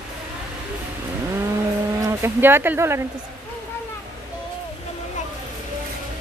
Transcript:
Okay. Llévate el dólar entonces.